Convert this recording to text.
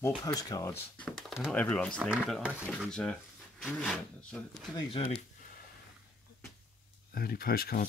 More postcards. They're not everyone's thing, but I think these are brilliant. So look at these early postcards.